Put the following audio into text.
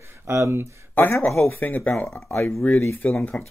I have a whole thing about I really feel uncomfortable.